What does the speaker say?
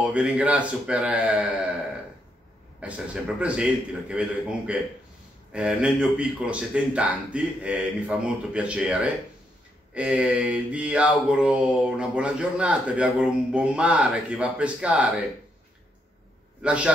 Vi ringrazio per essere sempre presenti, perché vedo che comunque nel mio piccolo siete in tanti e mi fa molto piacere. E vi auguro una buona giornata, vi auguro un buon mare, chi va a pescare. Lasciate